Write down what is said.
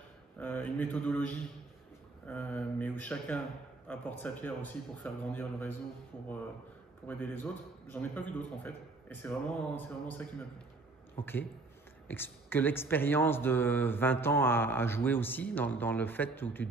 Une méthodologie, mais où chacun apporte sa pierre aussi pour faire grandir le réseau, pour aider les autres. J'en ai pas vu d'autres en fait. Et c'est vraiment ça qui m'a plu. Ok. Que l'expérience de 20 ans a joué aussi dans le fait où tu